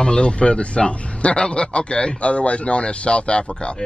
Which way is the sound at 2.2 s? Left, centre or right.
Left.